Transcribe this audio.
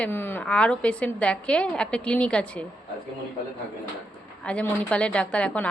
আরও পেশেন্ট দেখে, একটা ক্লিনিক আছে। আজকে মণিপালে থাকবে না ডাক্তার। আজ মণিপালের ডাক্তার এখন।